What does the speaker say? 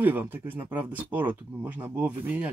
Mówię wam, tego jest naprawdę sporo, tu by można było wymieniać.